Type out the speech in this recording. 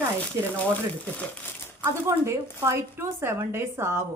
അയച്ചു തരണം ഓർഡർ എടുത്തിട്ട്. അതുകൊണ്ട് 5 to 7 days ആവും.